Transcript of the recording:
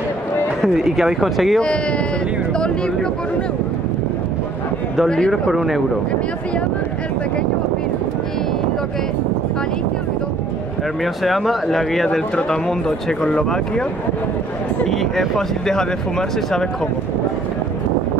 ¿Y qué habéis conseguido? Dos libros por 1 euro. Dos libros por 1 euro. El mío se llama El pequeño vampiro y lo que Alicia olvidó. El mío se llama La guía del trotamundo Checoslovaquia y es fácil dejar de fumar si sabes cómo.